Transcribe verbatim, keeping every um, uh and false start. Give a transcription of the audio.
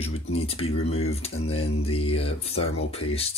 Would need to be removed, and then the uh, thermal paste.